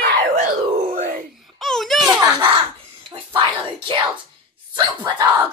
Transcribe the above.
I will win. Oh no! I finally killed Superdog!